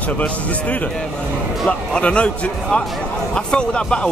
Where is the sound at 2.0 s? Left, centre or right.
Centre.